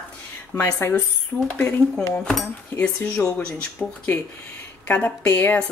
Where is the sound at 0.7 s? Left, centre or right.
Left.